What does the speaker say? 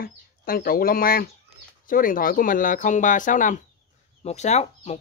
Tân Trụ, Long An. Số điện thoại của mình là 0365 16.